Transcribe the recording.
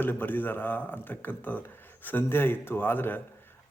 ಬರೆದಿದ್ದಾರಾ ಅಂತಕ್ಕಂಥ ಸಂದೇಹ ಇತ್ತು. ಆದರೆ.